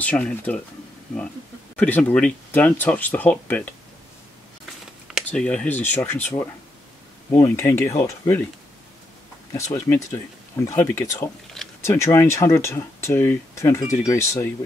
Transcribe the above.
Showing how to do it. Right. Pretty simple really. Don't touch the hot bit. So you go, here's instructions for it. Warning, can get hot. Really? That's what it's meant to do. I hope it gets hot. Temperature range 100 to 350 degrees C.